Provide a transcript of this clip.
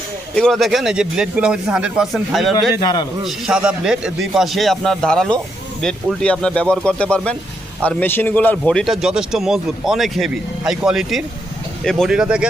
এগুলো দেখেন, এই যে ব্লেডগুলো হচ্ছে 100% ফাইবার ব্লেড, ধারালো। সাদা ব্লেড, দুই পাশে আপনার ধারালো ব্লেড, উল্টিয়ে আপনার ব্যবহার করতে পারবেন। আর মেশিনগুলোর বডিটা যথেষ্ট মজবুত, অনেক হেভি, হাই কোয়ালিটির। এই বডিটা দেখেন।